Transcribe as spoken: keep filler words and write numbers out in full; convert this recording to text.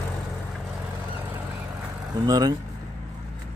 Bunların.